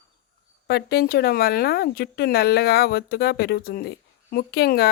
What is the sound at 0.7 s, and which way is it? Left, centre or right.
Speech, left.